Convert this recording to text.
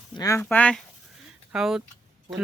นะไป เขา